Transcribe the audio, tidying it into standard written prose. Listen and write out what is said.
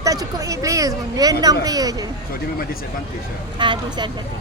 Tak cukup 8 players pun. Dia 6 player je. So dia memang disadvantage lah. Ah, disadvantage.